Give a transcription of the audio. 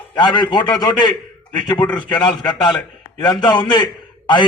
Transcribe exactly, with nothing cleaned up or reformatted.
యాభై కోట్లతోటి distributors canals కట్టాలి. ఇదంతా ఉంది.